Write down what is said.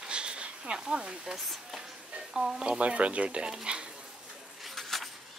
Hang on, I want to read this. All my friends are dead.